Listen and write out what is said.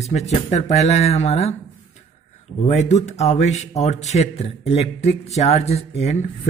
इसमें चैप्टर पहला है हमारा वैद्युत आवेश और क्षेत्र, electric charge and.